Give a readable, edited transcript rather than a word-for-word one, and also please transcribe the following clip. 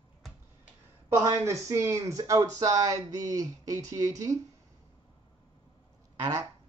Behind the scenes outside the AT-AT.